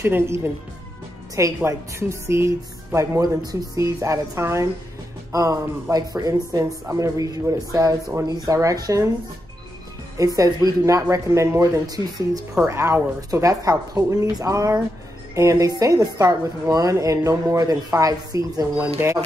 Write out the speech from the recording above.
Shouldn't even take like two seeds, like more than two seeds at a time. Like for instance, I'm gonna read you what it says on these directions. It says we do not recommend more than 2 seeds per hour. So that's how potent these are. And they say to start with 1 and no more than 5 seeds in one day.